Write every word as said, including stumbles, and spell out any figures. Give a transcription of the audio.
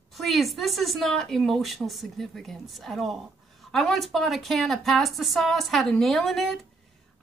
Please, this is not emotional significance at all. I once bought a can of pasta sauce, had a nail in it.